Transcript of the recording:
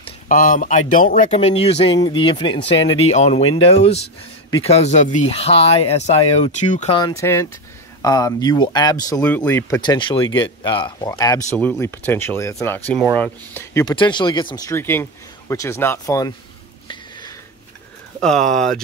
I don't recommend using the Infinite Insanity on Windows because of the high SiO2 content. You will absolutely potentially get, well, absolutely potentially, that's an oxymoron. You potentially get some streaking, which is not fun.